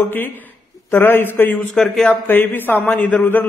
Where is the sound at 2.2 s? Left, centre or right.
Left.